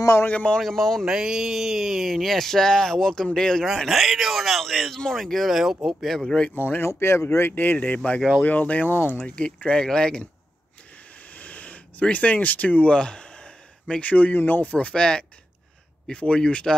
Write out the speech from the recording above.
Morning, good morning, good morning. Yes, welcome to Daily Grind. How you doing out there this morning? Good, I hope. Hope you have a great morning. Hope you have a great day today, by golly, all day long. Let's get crack-lacking. Three things to make sure you know for a fact before you start.